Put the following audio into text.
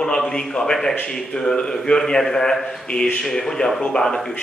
Vonaglik a betegségtől görnyedve, és hogyan próbálnak ők.